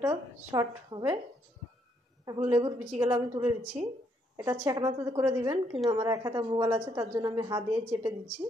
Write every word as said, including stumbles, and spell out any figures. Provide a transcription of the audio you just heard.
এটা শর্ট হবে। এখন লেবুর বিচিগুলো আমি তুলে দিচ্ছি। এটা ছেঁকনাতে করে দিবেন, কিন্তু আমার এক হাতে মোবাইল আছে, তার জন্য আমি হাত দিয়ে চেপে দিচ্ছি।